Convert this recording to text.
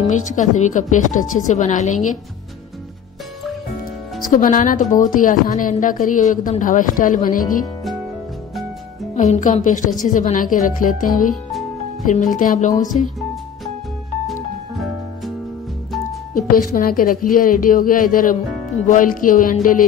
मिर्च का, सभी का पेस्ट अच्छे से बना लेंगे। इसको बनाना तो बहुत ही आसान है, अंडा करी और एकदम ढाबा स्टाइल बनेगी। और इनका हम पेस्ट अच्छे से बना के रख लेते हैं अभी, फिर मिलते हैं आप लोगों से। ये पेस्ट बना के रख लिया, रेडी हो गया। इधर बॉईल किए हुए अंडे ले।